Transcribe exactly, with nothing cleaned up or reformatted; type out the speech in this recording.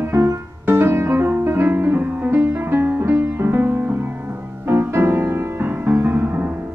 (no speech)